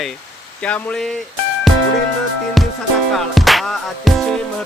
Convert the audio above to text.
त्यामुळे पुढील 3 दिवसाचा काळ हा अतिशय.